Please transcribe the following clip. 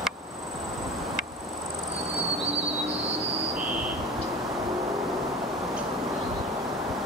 (no speech)